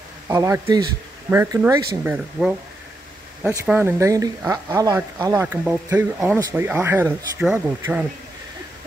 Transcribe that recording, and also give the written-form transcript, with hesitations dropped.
I like these American Racing better. Well, that's fine and dandy. I like them both too. Honestly, I had a struggle trying to.